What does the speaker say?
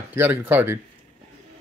You got a good car, dude.